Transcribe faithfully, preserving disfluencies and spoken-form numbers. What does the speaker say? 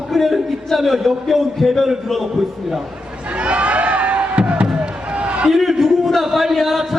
박근혜는 잊자며 역겨운 궤변을 늘어놓고 있습니다. 이를 누구보다 빨리 알아차.